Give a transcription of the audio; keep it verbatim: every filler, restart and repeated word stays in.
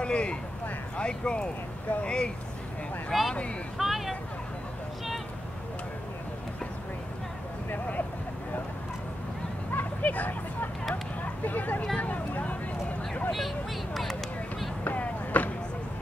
Charlie, Aiko, Ace, and Johnny. Higher. Shoot. Because I mean, that would be awful. Wait, wait, wait, wait.